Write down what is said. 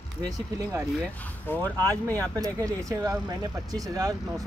वैसी फीलिंग आ रही है। और आज मैं यहाँ पे लेके जैसे मैंने 25,900।